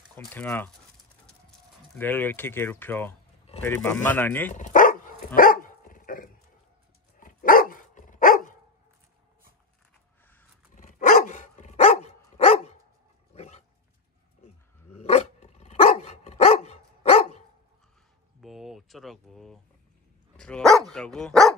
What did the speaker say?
곰탱아, 내를 왜 이렇게 괴롭혀? 메리 만만하니? 어? 뭐 어쩌라고. 들어가고 싶다고?